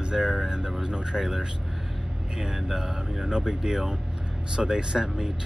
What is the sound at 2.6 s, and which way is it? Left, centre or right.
Mantra, centre.